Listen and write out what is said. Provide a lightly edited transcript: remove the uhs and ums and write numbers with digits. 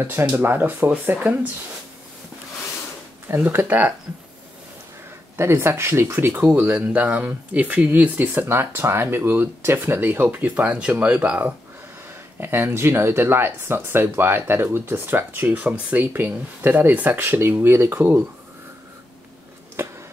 Turn the light off for a second, and look at that. That is actually pretty cool, and if you use this at night time, it will definitely help you find your mobile. And you know, the light's not so bright that it would distract you from sleeping. So that is actually really cool.